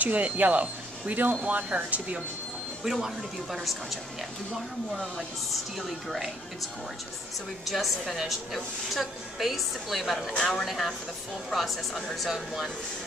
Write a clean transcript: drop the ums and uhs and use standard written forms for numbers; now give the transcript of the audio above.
Yellow. We don't want her to be a butterscotch at the end. We want her more of like a steely gray. It's gorgeous. So we've just finished. It took basically about an hour and a half for the full process on her zone 1.